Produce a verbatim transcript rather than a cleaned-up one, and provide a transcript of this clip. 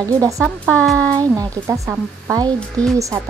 Lagi udah sampai. Nah, kita sampai di wisata.